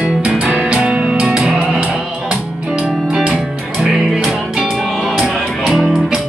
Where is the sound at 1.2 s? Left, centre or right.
Centre.